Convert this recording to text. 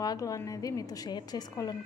వ్లాగ్లో అనేది మీతో షేర్ చేసుకోవాలను.